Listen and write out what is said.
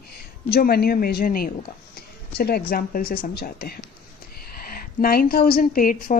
जो मनी में मेजर नहीं होगा। चलो एग्जाम्पल से समझाते हैं। 9,000 paid for.